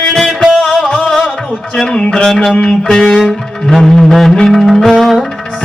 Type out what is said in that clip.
ಭಾನು ಚಂದ್ರನಂತೆ ನನ್ನ ನಿನ್ನ.